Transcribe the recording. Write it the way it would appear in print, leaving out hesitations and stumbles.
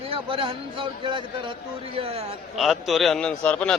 ಬರೀ 11,000 ಕೇಳಾಕತ್ತಾರ, 10ಊರಿಗೆ. 10:30 11,000 ರೂಪಾಯಿ. ನಾ.